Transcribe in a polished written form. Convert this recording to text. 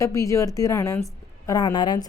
पीजीवरती राहणाऱ्यांसाठी.